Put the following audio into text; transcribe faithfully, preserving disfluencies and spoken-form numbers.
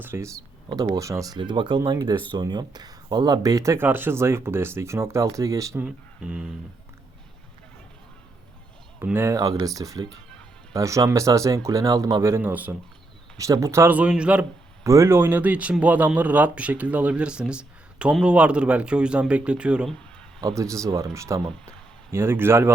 Reis. O da bol şanslıydı. Bakalım hangi deste oynuyor. Valla Bait'e karşı zayıf bu deste. iki nokta altıya geçtim. Hmm. Bu ne agresiflik. Ben şu an mesela senin kuleni aldım, haberin olsun. İşte bu tarz oyuncular böyle oynadığı için bu adamları rahat bir şekilde alabilirsiniz. Tomru vardır belki, o yüzden bekletiyorum. Adıcısı varmış, tamam. Yine de güzel bir